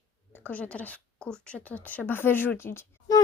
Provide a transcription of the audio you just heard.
Tylko że teraz, kurczę, to trzeba wyrzucić. No.